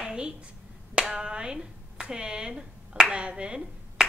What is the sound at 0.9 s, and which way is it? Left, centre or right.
Speech, centre.